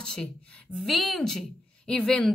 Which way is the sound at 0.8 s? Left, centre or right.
Centre.